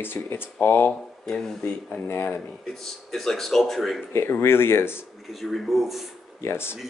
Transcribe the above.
It's all in the anatomy. It's like sculpturing. It really is. Because you remove. Yes.